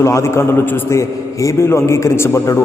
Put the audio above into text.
ఆదికాండంలో చూస్తే హేబేలు అంగీకరించబడ్డాడు.